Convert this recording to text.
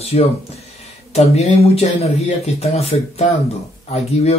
También hay muchas energías que están afectando. Aquí veo